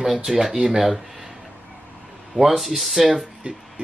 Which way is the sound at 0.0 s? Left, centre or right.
Centre.